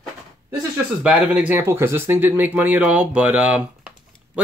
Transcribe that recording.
This is just as bad of an example because this thing didn't make money at all, but